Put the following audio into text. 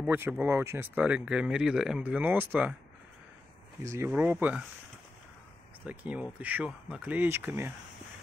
Работе была очень старенькая Merida M90 из Европы с такими вот еще наклеечками.